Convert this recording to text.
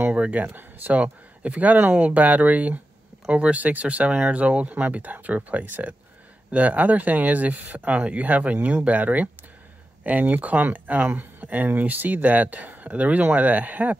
Over again. So if you got an old battery over 6 or 7 years old, it might be time to replace it. The other thing is, if you have a new battery and you come and you see that the reason why that happened.